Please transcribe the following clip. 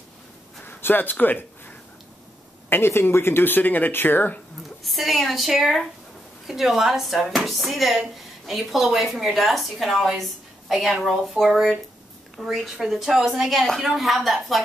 So that's good. Anything we can do sitting in a chair? Sitting in a chair, you can do a lot of stuff. If you're seated and you pull away from your desk, you can always, again, roll forward, reach for the toes. And again, if you don't have that